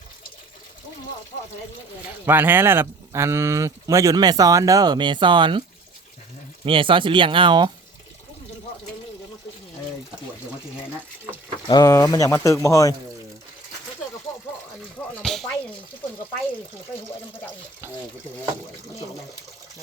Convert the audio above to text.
หว่านแหแล้วล่ะ อันเมืออยู่นำแม่ซอนเด้อ แม่ซอน แม่ซอนสิเลี้ยงเอา เออ กวดอยู่มาตึกแหนะ เออ มันอยากมาตึกบ่เฮ้ย เออ เขาเจอกับพ่อ อันพ่อน่ะบ่ไป ซุเพิ่นก็ไป สู่ไปห้วยนำเขาเจ้า เออ ไปตึกแหห้วย มาส่งแม่